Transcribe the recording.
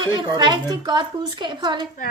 Et rigtig godt budskab, Holly.